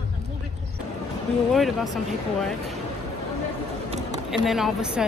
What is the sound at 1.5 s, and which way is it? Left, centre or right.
Speech, centre.